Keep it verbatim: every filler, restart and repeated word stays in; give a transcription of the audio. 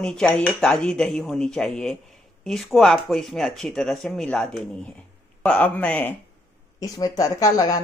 होनी चाहिए, ताज़ी दही होनी चाहिए। इसको आपको इसमें अच्छी तरह से मिला देनी है। तो अब मैं इसमें तड़का लगाने।